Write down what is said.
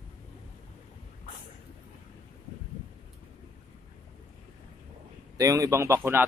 Ito yung ibang backhoe natin.